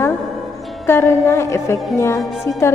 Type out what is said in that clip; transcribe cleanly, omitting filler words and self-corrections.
Karena efeknya.